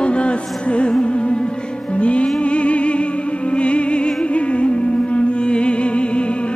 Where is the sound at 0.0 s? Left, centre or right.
Left.